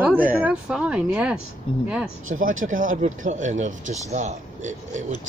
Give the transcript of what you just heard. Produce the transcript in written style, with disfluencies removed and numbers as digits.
Oh, they grow fine, yes, yes. So if I took a hardwood cutting of just that, it would.